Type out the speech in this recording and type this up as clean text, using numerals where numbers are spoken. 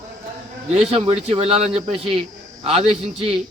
దేశం విడిచి వెళ్ళాలని చెప్పేసి ఆదేశించి.